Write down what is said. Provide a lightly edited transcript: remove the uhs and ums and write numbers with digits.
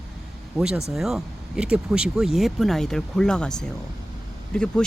오셔서요. 이렇게 보시고 예쁜 아이들 골라가세요. 이렇게.